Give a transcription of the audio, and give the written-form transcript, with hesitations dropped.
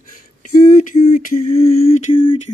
Do, do, do, do, do.